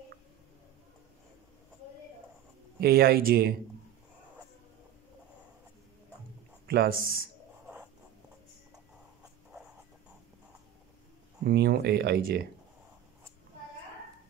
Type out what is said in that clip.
Aij plus mu Aij.